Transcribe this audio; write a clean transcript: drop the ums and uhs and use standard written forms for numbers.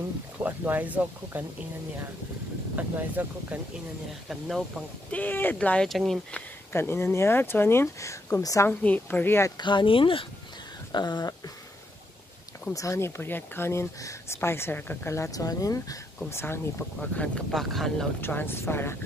Khu a hnuai zawk khu kan in ania, a hnuai zawk khu kan in ania, kan naupang tet lai atangin kan in ania. Chuanin kum 2008 khanin kum 2008 khanin Spicer ka kal a, chuanin kum 2009 khan ka pa khan lo transfer a.